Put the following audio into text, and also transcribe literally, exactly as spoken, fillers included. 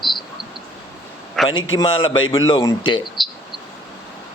పనికిమాల బైబిల్లో ఉంటే.